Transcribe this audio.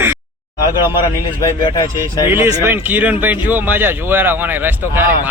આગળ અમારા નિલેશભાઈ બેઠા છે એ સાઈડમાં. નિલેશભાઈ ને કિરણભાઈ જુઓ, મજા જોવારા વાણે રસ્તો ક્યારે.